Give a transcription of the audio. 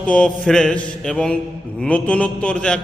তো ফ্রেশ এবং নতুনত্বর যে।